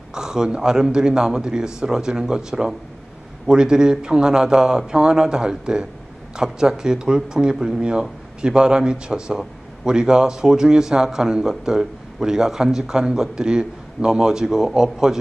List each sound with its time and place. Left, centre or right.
0.1 s a man's voice: centre